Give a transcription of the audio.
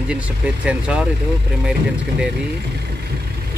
Engine speed sensor itu primary dan secondary.